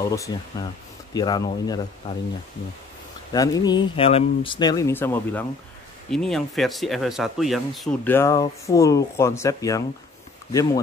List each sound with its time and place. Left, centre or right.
0.0 s speech: centre
3.3 s speech: centre